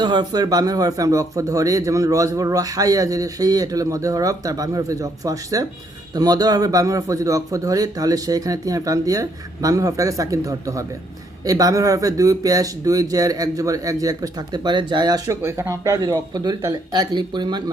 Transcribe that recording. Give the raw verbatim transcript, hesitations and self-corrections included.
হরফের বামের হরফে আমরা অক্ফ ধরি, যেমন রজবর র হাইয়া জেরি হি, এটা হলো মধ্যে হরফ, তার বামের হরফে যে অক্ফ আসছে, তো মধ্যে হরফের বামের হরফ যদি অক্ফ ধরি তাহলে সেইখানে তিন টান দিয়ে বামের হরফটাকে সাকিন ধরতে হবে। এই বামের হরফে দুই পেশ, দুই জের, এক জবর, এক জের, এক পেশ থাকতে পারে, যাই আসুক ওইখানে আমরা যদি অক্ফ ধরি তাহলে এক লিপ পরিমাণ।